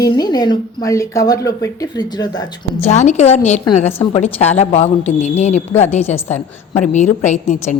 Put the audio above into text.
దీన్ని నేను మళ్ళీ కవర్లో పెట్టి ఫ్రిడ్జ్లో దాచుకుంటాను. జానకి గారు నేర్పిన రసం పొడి చాలా బాగుంటుంది. నేను ఎప్పుడూ అదే చేస్తాను. మరి మీరు ప్రయత్నించండి.